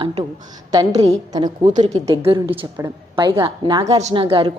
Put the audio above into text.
అంటూ తండ్రి తన కూతురికి దగ్గరుండి చెప్పడం, పైగా నాగార్జున గారు.